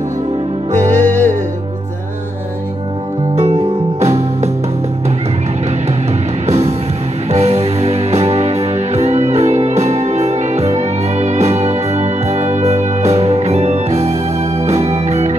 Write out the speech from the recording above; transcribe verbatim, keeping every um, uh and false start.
Every time.